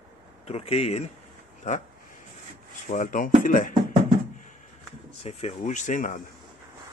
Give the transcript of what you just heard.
Troquei ele, tá? O assoalho tá um filé. Sem ferrugem, sem nada.